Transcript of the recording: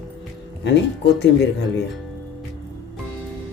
आणि कोथिंबीर घालूया.